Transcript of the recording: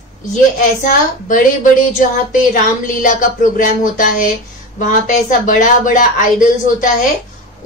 ये ऐसा बड़े बड़े जहाँ पे रामलीला का प्रोग्राम होता है, वहां पे ऐसा बड़ा बड़ा आइडल्स होता है।